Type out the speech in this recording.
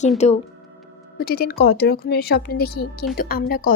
কিন্তু প্রতিদিন কত রকমের স্বপ্ন দেখি, কিন্তু আমরা।